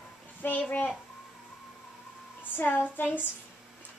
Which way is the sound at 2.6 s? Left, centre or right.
Left.